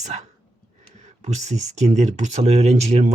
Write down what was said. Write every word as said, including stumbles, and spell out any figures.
Bursa İskender, Bursalı öğrencilerim.